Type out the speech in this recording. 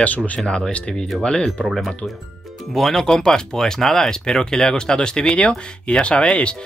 Solucionado este vídeo, ¿vale? El problema tuyo. Bueno, compas, pues nada, espero que le haya gustado este vídeo y ya sabéis,